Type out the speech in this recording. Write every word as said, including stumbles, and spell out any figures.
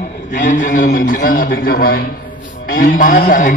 बियो जोङो मोनथिनो हादों जाबाय बियो मा जाहैगोन।